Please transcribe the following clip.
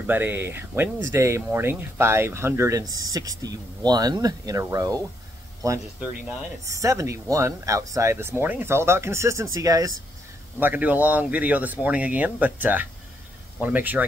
Everybody, Wednesday morning, 561 in a row. Plunge is 39. It's 71 outside this morning. It's all about consistency, guys. I'm not going to do a long video this morning again, but I want to make sure I